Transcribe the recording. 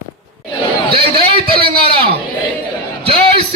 జై జై తెలంగాణ, జై.